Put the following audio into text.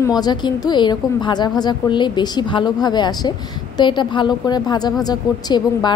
মজা কিন্তু এরকম ভাজা ভাজা করলেই বেশি ভালোভাবে আসে। তো এটা ভালো করে ভাজা ভাজা করছি এবং।